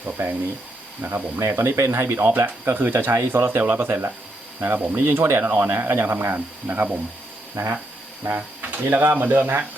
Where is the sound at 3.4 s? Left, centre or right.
Right.